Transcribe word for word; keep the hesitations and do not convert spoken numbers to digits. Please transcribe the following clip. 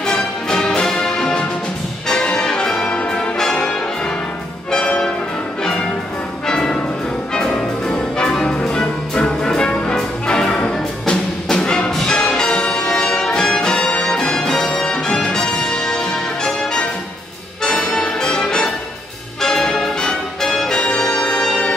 (no speech)